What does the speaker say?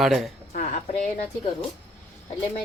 કાઢે. હા, આપણે એ નથી કરવું, એટલે મેં.